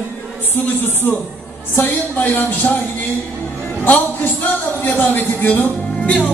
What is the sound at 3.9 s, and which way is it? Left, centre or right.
A man's voice, left.